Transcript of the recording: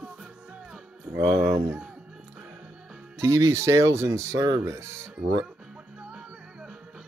TV sales and service.